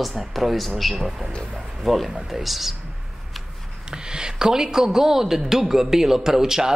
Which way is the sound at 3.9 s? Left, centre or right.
Centre.